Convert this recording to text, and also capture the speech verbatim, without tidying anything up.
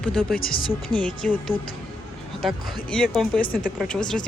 Подобаються сукні, які отут. Отак, і як вам пояснити, коротше, ви зрозумієте.